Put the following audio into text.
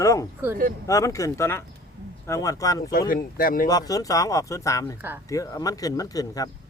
ลง ขึ้น เออมันขึ้นตัวนะเอองวดก่อนศูนย์ ขึ้นแต้มหนึง ออก02ออก03นี่ ค่ะ ถือมันขึ้นมันขึ้นครับ